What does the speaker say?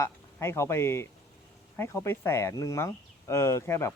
ให้เขาไป100,000มั้ง เออ แค่แบบ